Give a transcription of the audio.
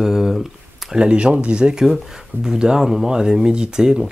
La légende disait que Bouddha, à un moment, avait médité, donc.